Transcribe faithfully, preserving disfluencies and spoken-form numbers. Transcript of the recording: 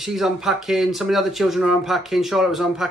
She's unpacking. Some of the other children are unpacking. Charlotte was unpacking.